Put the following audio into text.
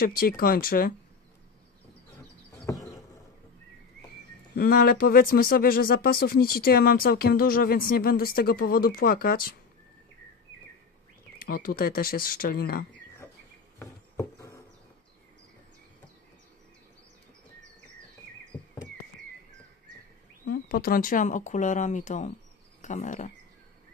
Szybciej kończy. No ale powiedzmy sobie, że zapasów nici to ja mam całkiem dużo, więc nie będę z tego powodu płakać. O, tutaj też jest szczelina. Potrąciłam okularami tą kamerę.